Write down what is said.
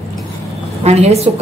आणि हे सुका.